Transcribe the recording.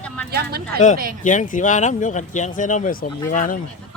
ยำเหมือนไข่ เออ มดแดง เกียงสีว่าน้ำยกขันเกียงเส้นน้ำไปสมสีว่าน้ำ